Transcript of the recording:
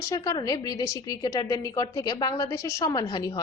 কারণে বিদেশি ক্রিকেটারদের নিকট থেকে বাংলাদেশের সম্মানহানি হয়।